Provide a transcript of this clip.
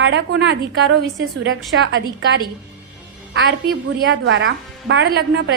બાળકોના અધિકારો વિશે સુરક્ષા અધિકારી આરપી ભુરિયા દ્વારા બાળલગ્ન.